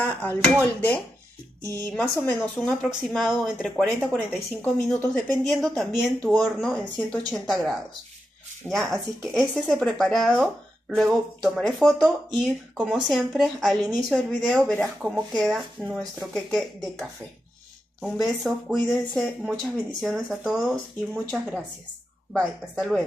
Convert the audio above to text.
Al molde y más o menos un aproximado entre 40 a 45 minutos, dependiendo también tu horno, en 180 grados. ¿Ya? Así que este es el preparado. Luego tomaré foto y, como siempre, al inicio del video verás cómo queda nuestro queque de café. Un beso, cuídense, muchas bendiciones a todos y muchas gracias. Bye, hasta luego.